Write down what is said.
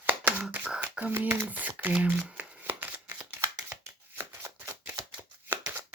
Так, Кам'янське.